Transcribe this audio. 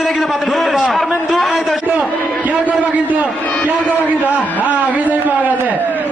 কিন্তু বাতিল করে দেবো। শারমিন 2। খেয়াল করবা কিন্তু, খেয়াল করবা কিন্তু। হ্যাঁ, বিজয়ী পাওয়া গেছে।